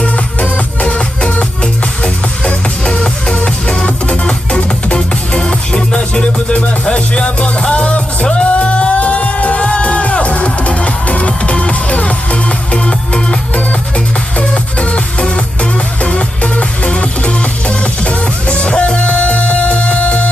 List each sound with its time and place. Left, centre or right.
0.3 s music: left
13.5 s music: left